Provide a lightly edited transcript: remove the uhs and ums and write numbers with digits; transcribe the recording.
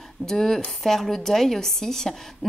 de faire le deuil aussi.